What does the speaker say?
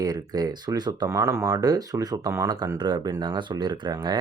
இருக்குது. சுழி சுத்தமான மாடு, சுழி சுத்தமான கன்று அப்படின்னு தாங்க சொல்லியிருக்கிறாங்க.